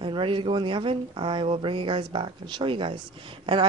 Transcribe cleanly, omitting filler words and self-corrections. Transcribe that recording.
And ready to go in the oven, I will bring you guys back and show you guys. And I